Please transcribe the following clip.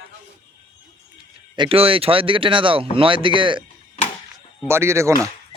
একটু এই 6-এর দিকে টেনে দাও, 9-এর দিকে বাড়িয়ে রেখো না।